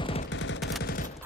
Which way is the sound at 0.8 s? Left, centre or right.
Left.